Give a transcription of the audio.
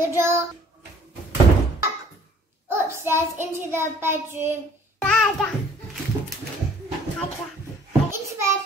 The door. Back upstairs into the bedroom. Into bed.